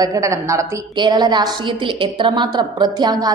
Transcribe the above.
പ്രകടനം നടത്തി. കേരള രാഷ്ട്രീയത്തിൽ എത്രമാത്രം പ്രത്യാഘാതം.